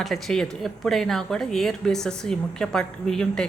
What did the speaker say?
అట్లా చేయొద్దు. ఎప్పుడైనా కూడా ఎయిర్ బేసెస్ ఈ ముఖ్య ఇవి ఉంటాయి.